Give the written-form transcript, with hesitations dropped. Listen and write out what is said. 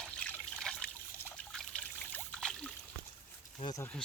Evet arkadaşlar.